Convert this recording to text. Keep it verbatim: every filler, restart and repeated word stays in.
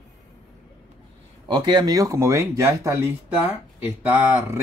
Ok amigos, como ven, ya está lista, está